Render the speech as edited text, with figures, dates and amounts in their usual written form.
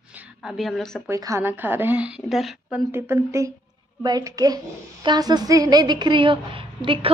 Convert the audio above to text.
अभी हम लोग सब कोई खाना खा रहे हैं इधर पंक्ति पंक्ति बैठ के। कहाँ सस्सी नहीं दिख रही हो, दिखो।